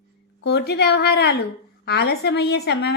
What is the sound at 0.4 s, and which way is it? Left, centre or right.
A woman's voice, left.